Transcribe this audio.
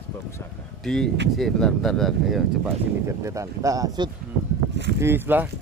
Sebuah pusaka. Di sini, bentar, bentar, bentar. Ayo coba sini biar kelihatan. Kita shoot di sebelah.